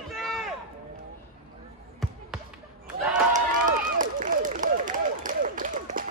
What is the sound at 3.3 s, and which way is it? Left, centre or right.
Run, right.